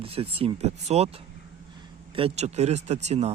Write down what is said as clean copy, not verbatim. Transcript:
57 500, 5400 ціна.